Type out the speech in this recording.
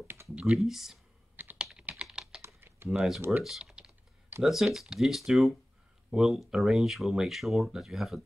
Goodies. Nice words. That's it. These two will arrange, will make sure that you have a